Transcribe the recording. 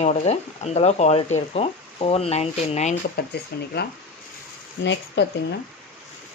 அந்தளவுக்கு குவாலிட்டி இருக்கும். 499க்கு பர்ச்சேஸ் பண்ணிக்கலாம். நெக்ஸ்ட் பார்த்திங்கன்னா.